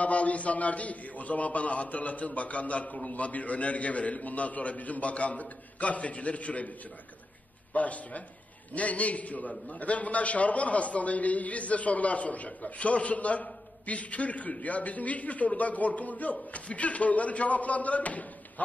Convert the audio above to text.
Bağlı insanlar değil. O zaman bana hatırlatın, Bakanlar Kurulu'na bir önerge verelim. Bundan sonra bizim bakanlık gazetecileri sürebilsin arkadaş. Baş üstüne. Ne istiyorlar bunlar? Efendim bunlar şarbon hastalığı ile ilgili size sorular soracaklar. Sorsunlar. Biz Türk'üz ya. Bizim hiçbir sorudan korkumuz yok. Bütün soruları cevaplandırabiliriz.